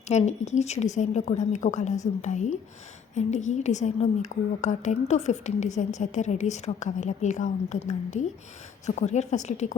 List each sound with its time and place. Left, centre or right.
0.1 s a woman's voice: left